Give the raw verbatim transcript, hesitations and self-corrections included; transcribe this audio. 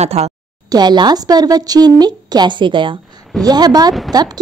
था। कैलाश पर्वत चीन में कैसे गया, यह बात तब।